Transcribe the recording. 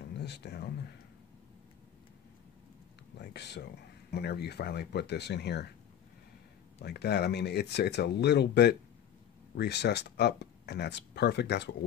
And this down like so. Whenever you finally put this in here like that, I mean, it's a little bit recessed up, and that's perfect. That's what